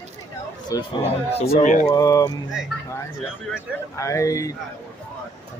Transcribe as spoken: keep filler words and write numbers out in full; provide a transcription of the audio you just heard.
Search for life. So where we at? So um, I, I.